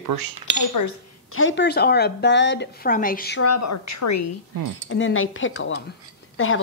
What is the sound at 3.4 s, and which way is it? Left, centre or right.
Speech, left.